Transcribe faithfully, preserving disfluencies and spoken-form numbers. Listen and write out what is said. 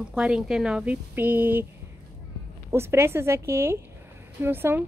quarenta e nove p. Os preços aqui não são